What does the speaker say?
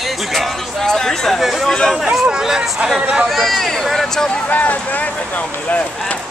We got freestyle. I heard about that. Man, that be live, man. That don't be live.